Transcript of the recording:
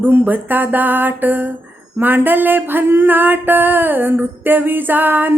डुंबता दाट मांडले भन्नाट नृत्य विजान.